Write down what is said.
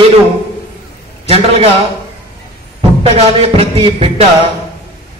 నేను జనరల్గా పుట్టగానే ప్రతి బిడ్డ.